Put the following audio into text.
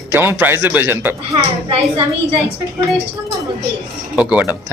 কেমন প্রাইসে পেয়েছেন? হ্যাঁ, প্রাইস আমি যা এক্সপেক্ট করে এসেছিলাম তার মধ্যেই এসেছে। Okay madam.